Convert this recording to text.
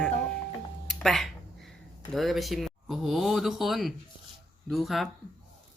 ไป เดี๋ยวเราจะไปชิม โอ้โห ทุกคน ดูครับ